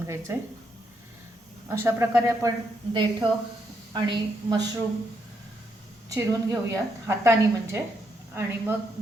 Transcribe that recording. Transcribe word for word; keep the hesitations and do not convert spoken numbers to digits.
घ्यायचं आहे. अशा प्रकारे आपण देठं आणि मशरूम चिरून घेऊयात हाताने म्हणजे, आणि मग.